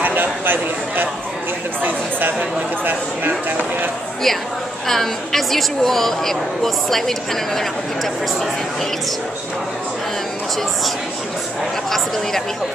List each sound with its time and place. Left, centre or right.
0.0 s a sound: right
1.8 s speech: right
4.8 s a woman's voice: centre